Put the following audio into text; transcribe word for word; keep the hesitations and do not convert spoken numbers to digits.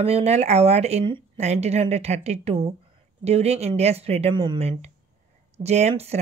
Communal Award in nineteen hundred thirty two during India's freedom movement? James.